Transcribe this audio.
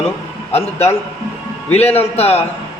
దాని వీలైనంత.